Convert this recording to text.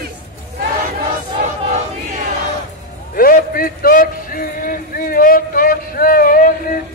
Στα νοσοκομεία. Επιτάξη ιδιωτών σε όλη.